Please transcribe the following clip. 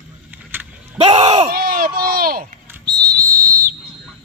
Ball! Ball, ball!